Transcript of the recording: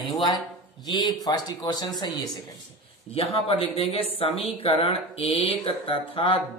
नहीं हुआ है। ये फर्स्ट इक्वेशन है, ये सेकंड है। यहां पर लिख देंगे समीकरण 1 तथा